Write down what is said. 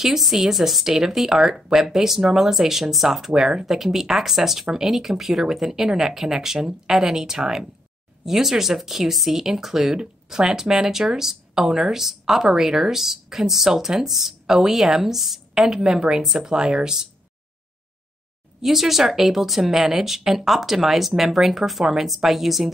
QC is a state-of-the-art web-based normalization software that can be accessed from any computer with an internet connection at any time. Users of QC include plant managers, owners, operators, consultants, OEMs, and membrane suppliers. Users are able to manage and optimize membrane performance by using